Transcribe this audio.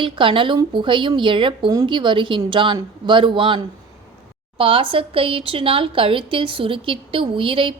கனலும் புகையும் எழப் பொங்கி வருகின்றான், வருவான். பாசக்கயிற்றினால் கழுத்தில் சுருக்கிட்டு உயிரைப்.